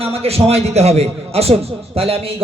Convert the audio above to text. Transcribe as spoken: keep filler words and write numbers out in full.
আমাকে সময় দিতে হবে। আসুন তাহলে আমি।